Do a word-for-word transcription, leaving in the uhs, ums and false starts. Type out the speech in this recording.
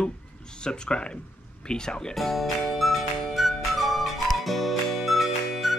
Subscribe. Peace out, guys.